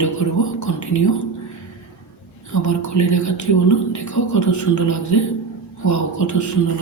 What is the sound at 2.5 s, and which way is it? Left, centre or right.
Speech, left.